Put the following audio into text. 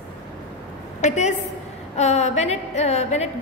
It is when it